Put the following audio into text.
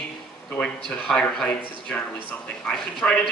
Going to higher heights is generally something I should try to